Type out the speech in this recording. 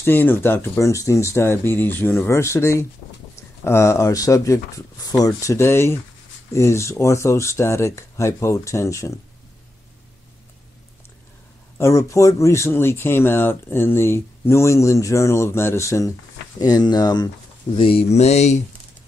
Of Dr. Bernstein's Diabetes University. Our subject for today is orthostatic hypotension. A report recently came out in the New England Journal of Medicine in the May